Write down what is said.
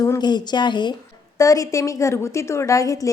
धुवून घ्यायची आहे. तर इथे मी घरगुती तूर डाळ घेतली.